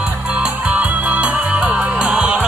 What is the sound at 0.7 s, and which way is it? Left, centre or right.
Music, right.